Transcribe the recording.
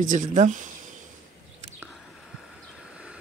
Видели, да?